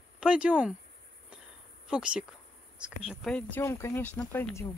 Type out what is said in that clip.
Пойдем, Фуксик. Скажи, пойдем, конечно, пойдем.